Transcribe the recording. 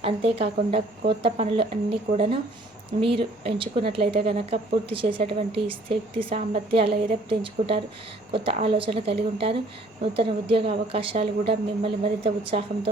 అంతేకాకుండా కొత్త పనులు అన్నీ కూడాను మీరు ఎంచుకున్నట్లయితే కనుక పూర్తి చేసేటువంటి శక్తి సామర్థ్యాలు అయితే పెంచుకుంటారు. కొత్త ఆలోచనలు కలిగి ఉంటారు. నూతన ఉద్యోగ అవకాశాలు కూడా మిమ్మల్ని మరింత ఉత్సాహంతో.